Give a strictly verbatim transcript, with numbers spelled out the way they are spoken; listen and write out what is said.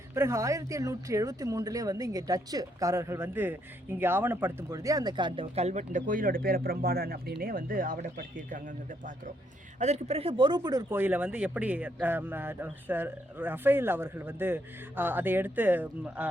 பிறகு ஆயிரத்தி எழுநூற்றி எழுபத்தி மூன்றுலேயே வந்து இங்கே டச்சுக்காரர்கள் வந்து இங்கே ஆவணப்படுத்தும் பொழுதே அந்த க- அந்த கல்வெட்டு, இந்த கோயிலோட பேரை பிரம்பானான் அப்படின்னே வந்து ஆவணப்படுத்தியிருக்காங்கிறத பார்க்குறோம். அதற்கு பிறகு போரோபுதூர் கோயிலை வந்து எப்படி ஆம், சார் ரஃபேல் அவர்கள் வந்து அஹ், அதை எடுத்து ம்,